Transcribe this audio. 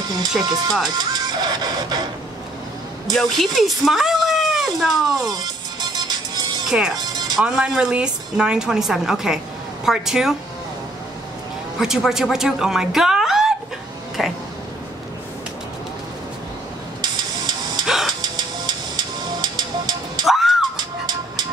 Chick as fuck. Yo, he be smiling though. Okay, online release 9/27. Okay, part two. Part two, part two, part two. Oh my god. Okay.